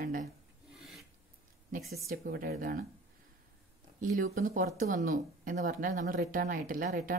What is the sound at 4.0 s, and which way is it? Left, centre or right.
Speech, right.